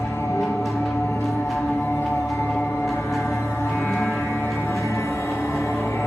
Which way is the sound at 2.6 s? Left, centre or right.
Left.